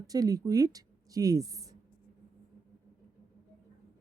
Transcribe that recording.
হচ্ছে liquid cheese.